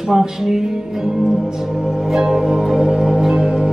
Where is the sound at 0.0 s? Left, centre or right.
Centre.